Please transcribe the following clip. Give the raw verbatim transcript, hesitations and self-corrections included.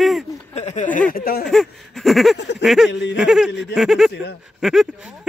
Chili đó, chili đó, chili đó.